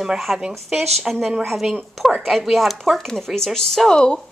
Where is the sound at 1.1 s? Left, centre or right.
Centre.